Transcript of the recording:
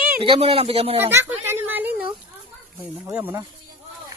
Bigay mo na lang, bigay mo na lang. Kadakol ka ni Malin, no? Ayun na, huya mo na.